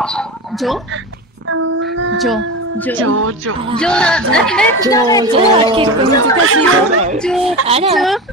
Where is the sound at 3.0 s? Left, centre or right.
Right.